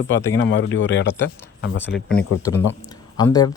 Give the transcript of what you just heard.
பார்த்திங்கன்னா மறுபடியும் ஒரு இடத்த நம்ம செலக்ட் பண்ணி கொடுத்துருந்தோம். அந்த இடத்த.